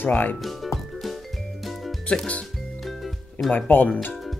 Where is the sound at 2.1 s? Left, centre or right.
Centre.